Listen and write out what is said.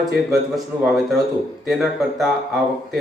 જે ગત વર્ષનું વાવેતર હતું તેના કરતાં આ વખતે.